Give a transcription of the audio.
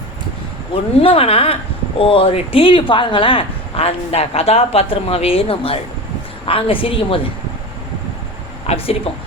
ஒன்றும் வேணாம், ஒரு டிவி பாருங்களேன், அந்த கதாபாத்திரமாகவே நம்ம மாறிடும். அங்கே சிரிக்கும் போது அப்படி சிரிப்போம்.